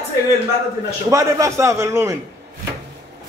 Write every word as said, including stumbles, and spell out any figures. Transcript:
Ou pa deplase avè l non men.